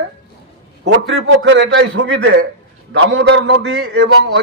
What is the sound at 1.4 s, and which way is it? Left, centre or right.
A man's voice, right.